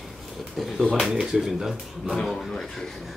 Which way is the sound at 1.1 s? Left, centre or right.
Centre.